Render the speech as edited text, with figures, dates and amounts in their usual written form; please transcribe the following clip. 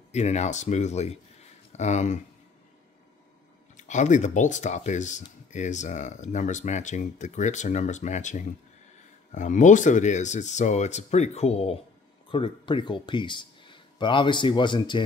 in and out smoothly. Oddly, the bolt stop is numbers matching. The grips are numbers matching. Most of it is. It's a pretty cool piece, but obviously wasn't.